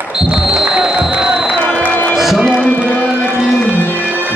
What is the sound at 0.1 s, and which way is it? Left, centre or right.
Music, centre.